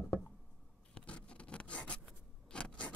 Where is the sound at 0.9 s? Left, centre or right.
Centre.